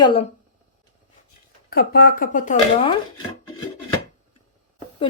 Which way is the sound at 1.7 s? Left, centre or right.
Left.